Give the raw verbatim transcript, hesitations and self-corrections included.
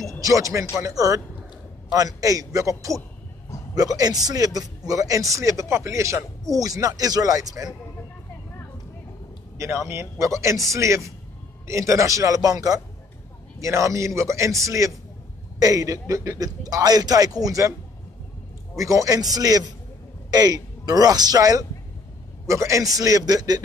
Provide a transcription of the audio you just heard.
Judgment on the earth, and hey, we're gonna put, we're gonna enslave the, we're gonna enslave the population who is not Israelites, man. You know what I mean? We're gonna enslave the international banker. You know what I mean? We're gonna enslave, hey, the, the, the, the oil tycoons, them. We're gonna enslave, hey, the Rothschild. We're gonna enslave the, the,